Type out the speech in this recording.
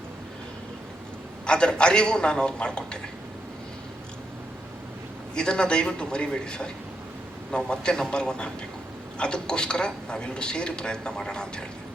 ಅದರ ಅರಿವು ನಾನು ಅವ್ರಿಗೆ ಮಾಡಿಕೊಟ್ಟೆ. ಇದನ್ನು ದಯವಿಟ್ಟು ಮರಿಬೇಡಿ ಸರ್, ನಾವು ಮತ್ತೆ ನಂಬರ್ 1 ಆಗಬೇಕು, ಅದಕ್ಕೋಸ್ಕರ ನಾವೆಲ್ಲರೂ ಸೇರಿ ಪ್ರಯತ್ನ ಮಾಡೋಣ ಅಂತ ಹೇಳಿದೆ.